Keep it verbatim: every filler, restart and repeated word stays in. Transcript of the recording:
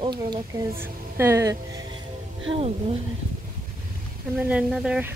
Overlook is. Oh Lord. I'm in another